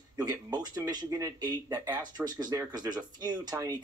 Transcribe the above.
You'll get most of Michigan at 8. That asterisk is there because there's a few tiny.